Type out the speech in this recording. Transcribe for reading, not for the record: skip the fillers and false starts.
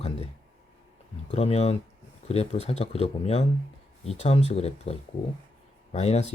한대. 그러면 그래프를 살짝 그려보면 2차 함수 그래프가 있고 마이너스.